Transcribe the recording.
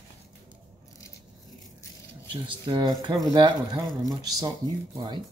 Just cover that with however much salt you like.